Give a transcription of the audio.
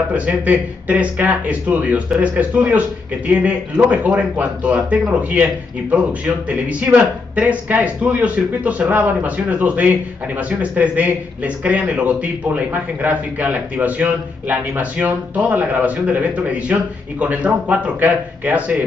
Presente 3K Studios. 3K Studios, que tiene lo mejor en cuanto a tecnología y producción televisiva. 3K Studios, circuito cerrado, animaciones 2D, animaciones 3D, les crean el logotipo, la imagen gráfica, la activación, la animación, toda la grabación del evento, la edición, y con el dron 4K que hace